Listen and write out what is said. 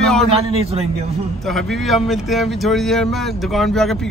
और गाने नहीं सुनाएंगे हम। तो अभी भी हम मिलते हैं अभी थोड़ी देर में दुकान पे आके।